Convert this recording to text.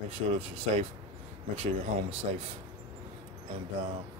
Make sure that you're safe. Make sure your home is safe. And